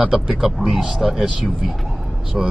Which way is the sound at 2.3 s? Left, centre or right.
Centre.